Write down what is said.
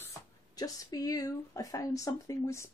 Just for you, I found something with